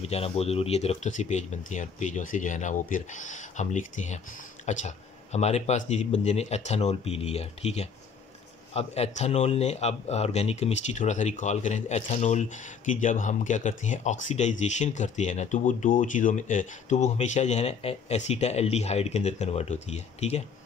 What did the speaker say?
बचाना बहुत ज़रूरी है। दरख्तों से पेज बनते हैं और पेजों से जो है ना वो फिर हम लिखते हैं। अच्छा, हमारे पास जिस बंदे ने एथेनॉल पी लिया, ठीक है। अब एथेनॉल ने, अब ऑर्गेनिक केमिस्ट्री थोड़ा सा रिकॉल करें, एथेनॉल की जब हम क्या करते हैं, ऑक्सीडाइजेशन करते हैं ना, तो वो दो चीज़ों में, तो वो हमेशा जो है ना एसीटा एल्डिहाइड के अंदर कन्वर्ट होती है, ठीक है।